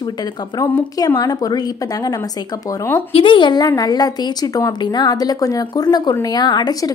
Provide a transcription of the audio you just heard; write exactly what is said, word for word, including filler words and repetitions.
விட்டதுக்கப்புறம் முக்கியமான பொருள் இப்போ தாங்க நம்ம சேர்க்க போகிறோம். இது எல்லாம் நல்லா தேய்ச்சிட்டோம் அப்படின்னா அதில் கொஞ்சம் குருணை குருணையாக அடைச்சிருக்க.